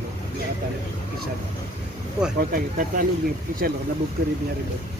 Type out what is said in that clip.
Miyakatano, kisalo. Wah. Kota kita tano ni kisalo, na bukari niya ribat.